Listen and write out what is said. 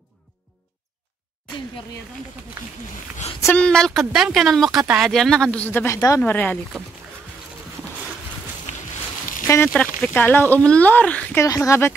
تما القدام كان المقاطعة ديالنا، غندوزو دابا حدا ونوريها لكم. كاين طريق بيكالا ومن اللور كاين واحد الغابة.